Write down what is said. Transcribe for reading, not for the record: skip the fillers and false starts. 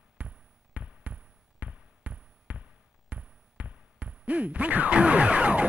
Thank you.